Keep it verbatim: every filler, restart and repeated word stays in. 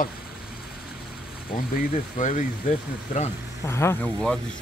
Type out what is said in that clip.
Onda ide s leve i s desne strane. Aha. Ne ulaziš.